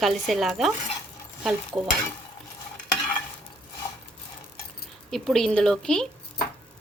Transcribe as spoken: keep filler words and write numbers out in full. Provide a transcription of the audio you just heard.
కలిసేలాగా కలుపుకోవాలి. ఇప్పుడు ఇందులోకి.